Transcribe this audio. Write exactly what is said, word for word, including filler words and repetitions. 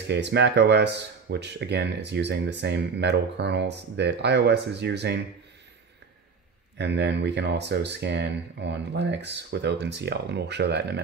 Case Mac O S, which again is using the same Metal kernels that iOS is using. And then we can also scan on Linux with OpenCL, and we'll show that in a minute.